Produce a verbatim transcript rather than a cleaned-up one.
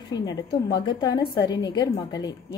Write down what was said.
நடத்தும் மகத்தான சரிநிகர் மகளிர்.